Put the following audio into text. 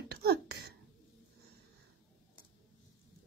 Look.